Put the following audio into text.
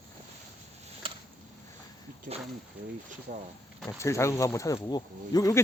이쪽은 거의 키가 제일 작은 거 한번 찾아보고. 요게.